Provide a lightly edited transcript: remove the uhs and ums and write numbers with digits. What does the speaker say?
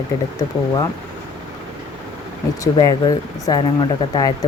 എടുത്ത് പോവാം. മിച്ചു ബാഗ് സാധനം കൊണ്ടൊക്കെ താഴത്ത്.